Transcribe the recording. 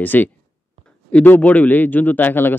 Ase. Etu opor te hoile juntu tai khan laga.